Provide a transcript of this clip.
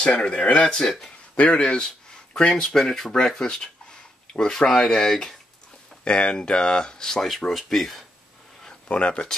Center there, and that's it. There it is, creamed spinach for breakfast with a fried egg and sliced roast beef. Bon appetit.